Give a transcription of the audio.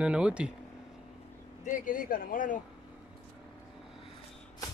ننوتي. دې کې دی کنه مړه نو.